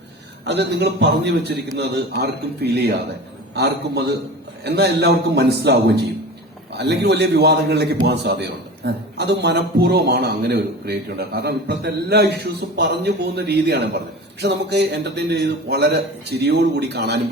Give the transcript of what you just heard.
അത് നിങ്ങൾ പറഞ്ഞു വെച്ചിരിക്കുന്നത് ആർക്കും ഫീൽ ചെയ്യാതെ, ആർക്കും അത് എന്നാൽ എല്ലാവർക്കും മനസ്സിലാവുകയും ചെയ്യും. അല്ലെങ്കിൽ വലിയ വിവാദങ്ങളിലേക്ക് പോകാൻ സാധ്യതയുണ്ട്. അത് മനഃപൂർവ്വമാണ് അങ്ങനെ ഒരു ക്രിയേറ്റ് ഉണ്ട്. കാരണം ഇപ്പോഴത്തെ എല്ലാ ഇഷ്യൂസും പറഞ്ഞു പോകുന്ന രീതിയാണ് ഞാൻ പറഞ്ഞത്. പക്ഷെ നമുക്ക് എന്റർടൈൻ ചെയ്ത് വളരെ ചിരിയോടുകൂടി കാണാനും.